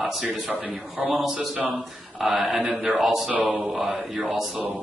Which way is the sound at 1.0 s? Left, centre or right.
Centre.